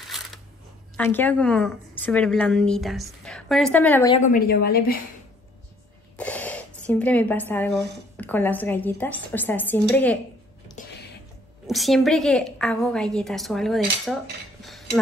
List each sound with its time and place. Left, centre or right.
0.0 s a sound: centre
0.9 s a woman's voice: centre
4.2 s a woman's voice: left
6.1 s speech: centre
11.6 s a woman's voice: centre
14.6 s cutlery: centre